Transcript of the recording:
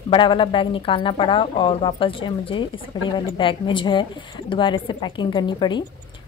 बड़ा वाला बैग निकालना पड़ा और वापस जो है मुझे इस बड़े वाले बैग में जो है दोबारा से पैकिंग करनी पड़ी।